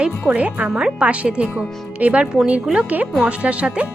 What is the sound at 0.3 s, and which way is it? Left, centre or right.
Speech, right.